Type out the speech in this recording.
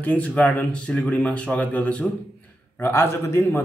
Kings garden सिलगढीमा स्वागत गर्दछु। र आजको दिन म।